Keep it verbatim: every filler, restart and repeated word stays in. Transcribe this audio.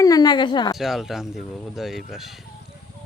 না গেছা। চাল টান দিব বোধহয় এই পাশে।